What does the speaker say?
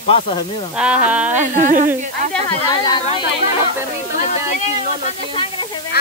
Pasa, se mira. Ajá. Ay, déjala, los perritos le pegan chilolo.